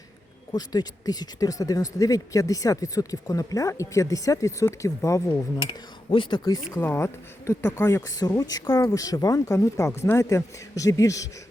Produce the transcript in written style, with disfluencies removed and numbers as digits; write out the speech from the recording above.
Коштує 1499, 50% конопля і 50% бавовна. Ось такий склад. Тут така як сорочка, вишиванка. Ну так, знаєте, вже більш.